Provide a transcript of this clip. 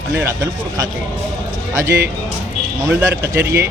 અને રાધનપુર ખાતે આજે મામલતદાર કચેરીએ.